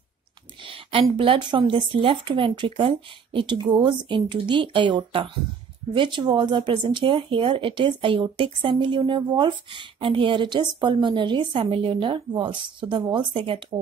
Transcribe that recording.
And blood from this left ventricle, it goes into the aorta. Which valves are present here? Here it is aortic semilunar valve and here it is pulmonary semilunar valves. So the valves, they get